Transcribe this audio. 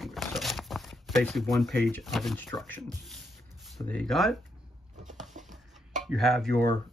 So basically one page of instructions. So there you got it. You have your